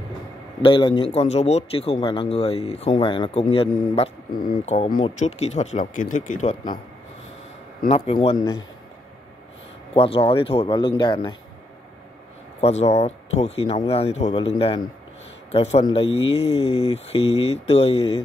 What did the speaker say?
Đây là những con robot chứ không phải là người, không phải là công nhân bắt có một chút kỹ thuật là kiến thức kỹ thuật nào. Nắp cái nguồn này, quạt gió thì thổi vào lưng đèn này, quạt gió thổi khí nóng ra thì thổi vào lưng đèn. Cái phần lấy khí tươi.